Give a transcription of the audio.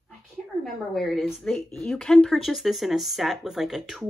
I can't remember where it is. You can purchase this in a set with like a tool.